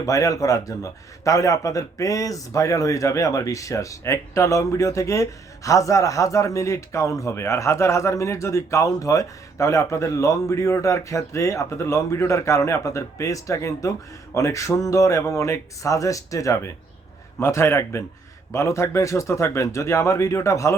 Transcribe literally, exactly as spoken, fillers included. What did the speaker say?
Viral করার জন্য। তাহলে আপনাদের পেজ ভাইরাল হয়ে যাবে আমার বিশ্বাস। একটা লং ভিডিও থেকে হাজার হাজার মিনিট কাউন্ট হবে, আর হাজার হাজার মিনিট যদি কাউন্ট হয় তাহলে আপনাদের লং ভিডিওটার ক্ষেত্রে, আপনাদের লং ভিডিওটার কারণে আপনাদের পেজটা কিন্তু অনেক সুন্দর এবং অনেক সাজেস্টে যাবে, মাথায় রাখবেন। ভালো থাকবেন, সুস্থ থাকবেন। যদি আমার ভিডিওটা ভালো